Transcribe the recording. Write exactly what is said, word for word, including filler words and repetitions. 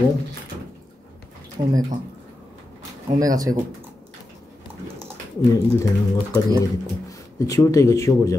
오메가 오메가 제곱. 일 되는 것까지 예. 이해됐고. 근데 지울 때 이거 지워버리자.